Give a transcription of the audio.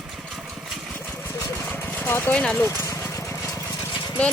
ผ่อตวยนะลูก เดิน